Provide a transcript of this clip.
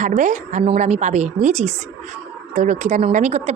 ঘাটবে আর নোংরামি পাবে, বুঝেছিস? তোর রক্ষিতা নোংরামি করতে।